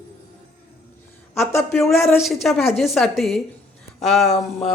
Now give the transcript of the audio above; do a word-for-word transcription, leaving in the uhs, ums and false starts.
आता पिवळ्या रशीच्या भाजीसाठी.